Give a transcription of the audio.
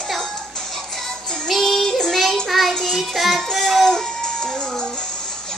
To me to make my dreams come true.